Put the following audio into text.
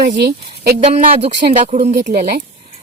भाजी एकदम नाजूक शेंडा खुडून घेतलेला आहे.